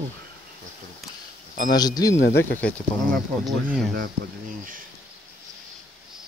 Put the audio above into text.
Она же длинная, да, какая-то, по-моему? Она побольше, да, подлиннее.